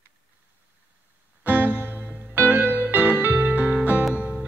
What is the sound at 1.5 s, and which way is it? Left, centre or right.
Music, right.